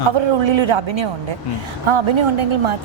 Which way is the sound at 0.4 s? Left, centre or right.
Right.